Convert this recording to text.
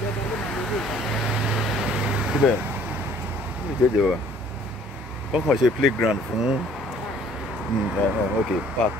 Síbẹ̀ ó lè jẹ́ ìjọba. Wọ́n kàn ṣe playground fún ok, park.